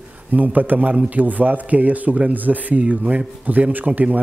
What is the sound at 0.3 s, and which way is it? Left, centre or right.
A man's voice, right.